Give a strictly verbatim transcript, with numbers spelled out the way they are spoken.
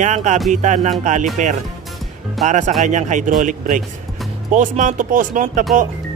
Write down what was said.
Ang kabitan ng caliper para sa kanyang hydraulic brakes. Post mount to post mount na po.